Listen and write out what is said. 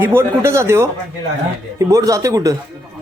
ही बोट कुठं जाते हो? ही बोट जाते कुठं?